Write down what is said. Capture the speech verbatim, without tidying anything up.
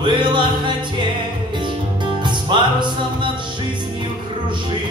Было хотеть с парусом над жизнью кружить.